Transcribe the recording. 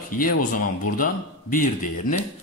Y o zaman buradan 1 değerini